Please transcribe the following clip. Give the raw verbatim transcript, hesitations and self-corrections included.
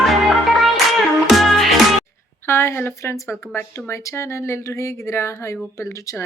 Hi, hello friends, welcome back to my channel. ಎಲ್ಲರೂ ಹೇಗಿದ್ದೀರಾ? I hope ಎಲ್ಲರೂ ಚೆನ್ನಾಗಿ.